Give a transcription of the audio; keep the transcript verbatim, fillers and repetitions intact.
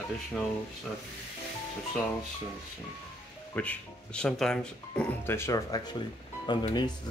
Traditional stuff, some songs, and some, which sometimes they serve actually underneath.